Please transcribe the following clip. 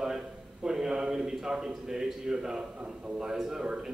By pointing out I'm going to be talking today to you about ELISA, or